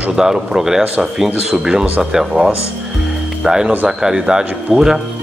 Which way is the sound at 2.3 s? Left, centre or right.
Right.